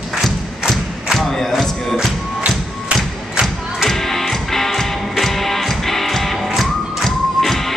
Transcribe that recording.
Oh yeah, that's good.